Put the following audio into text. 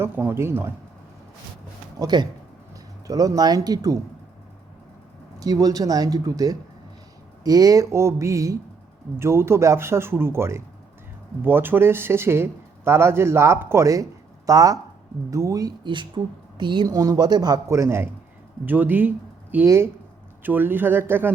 কোনোটিই নয়। ওকে, চলো 92 কি বলছে? 92-তে এ ও বি যৌথ ব্যবসা শুরু করে, বছরের শেষে তারা যে লাভ করে তা 2:3 অনুপাতে ভাগ করে নেয়। যদি এ 40,000 টাকা।